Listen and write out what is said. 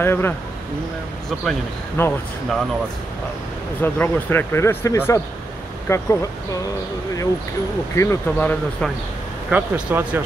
Evra? Ne, zaplenjenih. Novac. Da, novac. Za drogu ste rekli. Recite mi sad, kako je ukinuto vanredno stanje? Kakva je situacija?